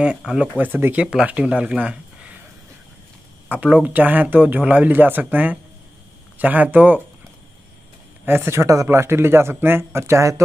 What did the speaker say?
हम लोग वैसे देखिए प्लास्टिक में डाल के लाए हैं। आप लोग चाहें तो झोला भी ले जा सकते हैं, चाहें तो ऐसे छोटा सा प्लास्टिक ले जा सकते हैं, और चाहे तो।